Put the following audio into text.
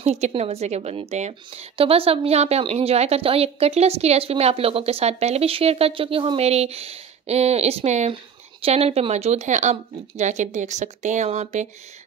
कितने मज़े के बनते हैं। तो बस अब यहाँ पे हम इंजॉय करते हैं। और ये कटलेट्स की रेसिपी मैं आप लोगों के साथ पहले भी शेयर कर चुकी हूँ, मेरी इसमें चैनल पे मौजूद है, आप जाके देख सकते हैं वहाँ पे।